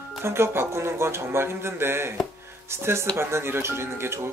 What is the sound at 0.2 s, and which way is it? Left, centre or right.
Speech, right.